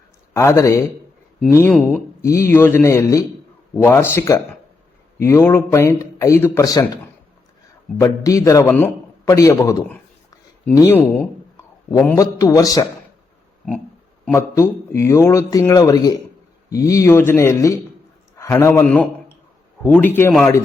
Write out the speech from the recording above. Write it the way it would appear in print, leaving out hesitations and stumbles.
ಆದರೆ ನೀವು ಈ ಯೋಜನೆಯಲ್ಲಿ ವಾರ್ಷಿಕ 7.5% ಬಡ್ಡಿ ದರವನ್ನು ಪಡೆಯಬಹುದು. ನೀವು 9 ವರ್ಷ ಮತ್ತು 7 ತಿಂಗಳವರೆಗೆ ಈ ಯೋಜನೆಯಲ್ಲಿ ಹಣವನ್ನು ಹೂಡಿಕೆ ಮಾಡಿದರೆ.